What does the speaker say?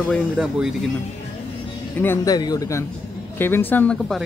പോയി ഇങ്ങോട്ടാ പോയിരിക്കുന്നു. ഇനി എന്തായിരിക്കും കൊടുക്കാൻ? കെവിൻസാണെന്നൊക്കെ പറയും.